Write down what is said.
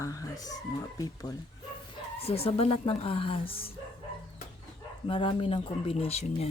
Ahas, mga people. So, sa balat ng ahas, marami ng combination yan.